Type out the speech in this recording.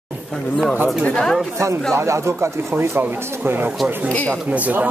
მე აღარ თან ადვოკატი ხო იყავით თქვენ ოქრუაშვილის საქმეზე და.